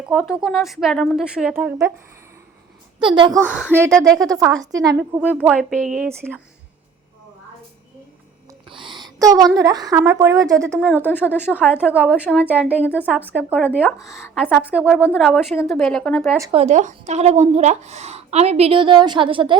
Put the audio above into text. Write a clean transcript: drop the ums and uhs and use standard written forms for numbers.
কতক্ষণ আর বেডের মধ্যে শুয়ে থাকবে। তো দেখো, এটা দেখে তো ফার্স্ট দিন আমি খুবই ভয় পেয়ে গিয়েছিলাম। তো বন্ধুরা, আমার পরিবার যদি তোমরা নতুন সদস্য হয়ে থাকো, অবশ্যই আমার চ্যানেলটি কিন্তু সাবস্ক্রাইব করে দিও। আর সাবস্ক্রাইব করে বন্ধুরা অবশ্যই কিন্তু বেল আইকনে প্রেস করে দিও। তাহলে বন্ধুরা, আমি ভিডিও দেওয়ার সাথে সাথে।